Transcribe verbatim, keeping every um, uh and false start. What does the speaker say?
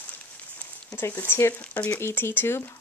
You take the tip of your E T tube.